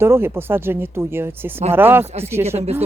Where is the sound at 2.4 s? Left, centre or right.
Right.